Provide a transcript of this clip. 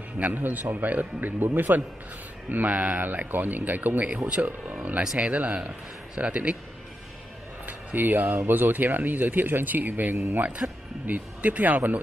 Ngắn hơn so với Vios đến 40 phân mà lại có những cái công nghệ hỗ trợ lái xe rất là tiện ích. Thì vừa rồi thì em đã đi giới thiệu cho anh chị về ngoại thất, thì tiếp theo là phần nội.